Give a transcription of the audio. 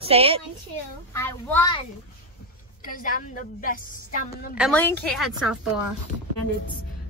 Say it. 1, 2. I won. Because I'm the best. I'm the best. Emily and Kate had softball off, and it's